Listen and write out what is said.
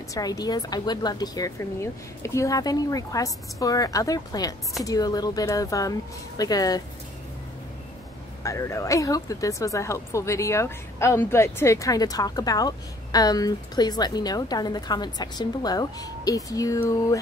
Or ideas, I would love to hear from you. If you have any requests for other plants to do a little bit of like a, I don't know, I hope that this was a helpful video, but to kind of talk about, please let me know down in the comment section below. If you